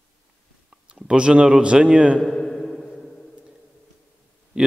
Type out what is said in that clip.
Boże Narodzenie.